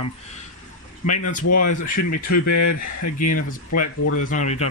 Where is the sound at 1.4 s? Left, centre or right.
Left.